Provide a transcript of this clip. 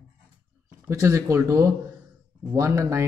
which is equal to 1.